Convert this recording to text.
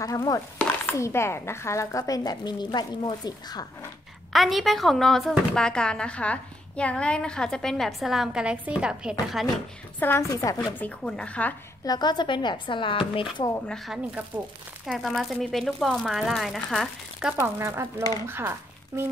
ทั้งหมด 4 แบบนะคะ แล้วก็เป็นแบบมินิบัตรอีโมจิค่ะ อันนี้เป็นของน้องสมุทรปราการนะคะ อย่างแรกนะคะจะเป็นแบบสลามกาแล็กซี่กับเพชรนะคะ1สลามสีใสผสมสีขุ่นนะคะ แล้วก็จะเป็นแบบสลามเม็ดโฟมนะคะ1กระปุก อย่างต่อมาจะมีเป็นลูกบอลม้าลายนะคะ กระป๋องน้ำอัดลมค่ะ